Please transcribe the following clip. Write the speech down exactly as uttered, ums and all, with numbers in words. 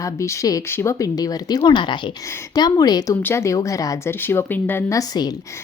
अभिषेक शिवपिंडीवरती होणार आहे. त्यामुळे तुमच्या देवघरात जर शिवपिंड नसेल.